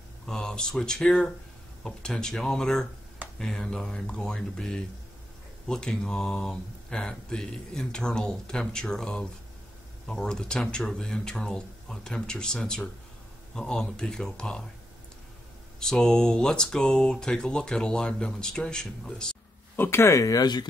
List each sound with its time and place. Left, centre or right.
0.3 s speech: centre
15.8 s speech: centre
19.8 s speech: left